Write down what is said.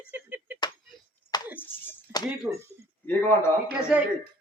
గీకు. గీకమంటావా? గీకేసేయ్.